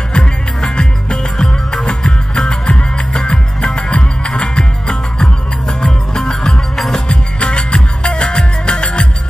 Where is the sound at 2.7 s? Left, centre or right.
Left; by 7.0 s centre.